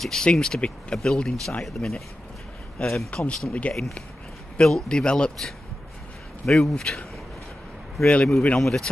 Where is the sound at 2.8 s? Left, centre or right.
Centre.